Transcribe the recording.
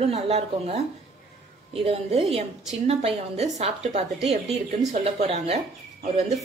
நல்லா இருக்குங்க. இதை வந்து என் சின்ன பையன் வந்து சாப்பிட்டு பார்த்துட்டு எப்படி இருக்குன்னு சொல்ல போகிறாங்க. அவர் வந்து.